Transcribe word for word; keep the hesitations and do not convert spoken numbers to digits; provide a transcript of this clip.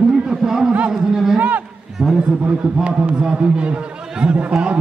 तो क्या मजा है जीने में, बड़े से बड़े तूफान थम जाती है जब आग।